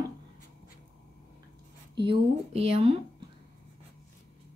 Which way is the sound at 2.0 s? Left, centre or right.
Right.